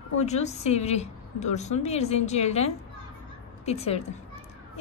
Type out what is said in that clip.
Ucu sivri dursun. Bir zincirle bitirdim.